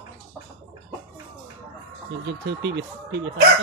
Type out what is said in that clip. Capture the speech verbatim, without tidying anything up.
យើងយើងធ្វើពីពីភាសា។